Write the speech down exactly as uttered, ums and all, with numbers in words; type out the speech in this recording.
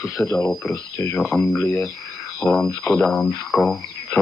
Co se dalo prostě, že jo, Anglie, Holandsko, Dánsko.